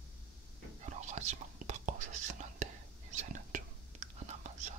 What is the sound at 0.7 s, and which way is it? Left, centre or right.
Whispering, right.